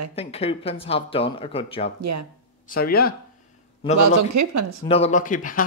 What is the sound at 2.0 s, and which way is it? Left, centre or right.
Speech, right.